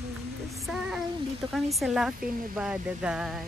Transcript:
Design. Dito kami sa Laughlin, Nevada, guys.